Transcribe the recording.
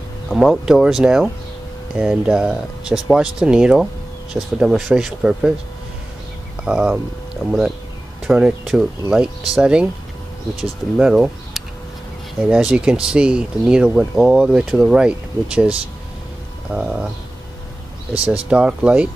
I'm outdoors now, and just watch the needle, just for demonstration purpose. I'm going to turn it to light setting, which is the middle, and as you can see, the needle went all the way to the right, which is it says dark light.